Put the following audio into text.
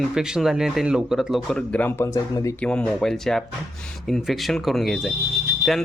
Infection झाले नाही त्यांनी लवकरात लवकर ग्रामपंचायतमध्ये किंवा मोबाईलच्या ॲप इन्फेक्शन करून घ्यायचं आहे. त्यानंतर.